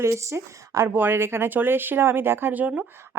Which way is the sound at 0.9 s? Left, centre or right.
Right.